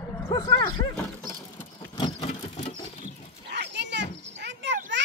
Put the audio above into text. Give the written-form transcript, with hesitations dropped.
خو خاله.